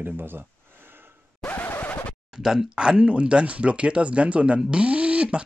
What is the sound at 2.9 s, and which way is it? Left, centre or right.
Speech, right.